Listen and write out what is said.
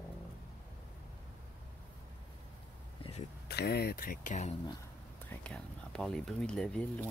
Et c'est très, très calme. Très calme. À part les bruits de la ville loin.